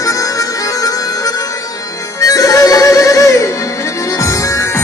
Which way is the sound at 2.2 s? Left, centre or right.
Left.